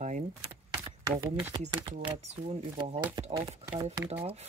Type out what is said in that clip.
Rein, warum ich die Situation überhaupt aufgreifen darf.